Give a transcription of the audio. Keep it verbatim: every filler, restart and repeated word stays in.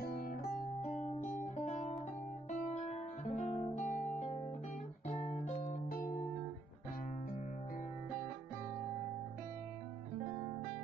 (no speech)